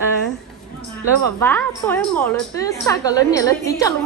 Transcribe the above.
Lawv vam vam tuaj mos lawv twb xav kom lawv niam lawv txiv coj lawv.